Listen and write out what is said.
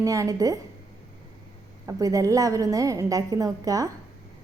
തന്നെയാണിത്. അപ്പോൾ ഇതെല്ലാവരും ഒന്ന് ഉണ്ടാക്കി നോക്കുക.